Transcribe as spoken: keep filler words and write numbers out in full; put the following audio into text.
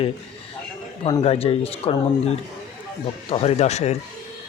বনগাঁয় যে ইস্কন মন্দির ভক্ত হরিদাসের।